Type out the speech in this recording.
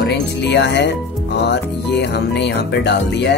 Wrench लिया है और ये हमने यहाँ पे डाल दिया है।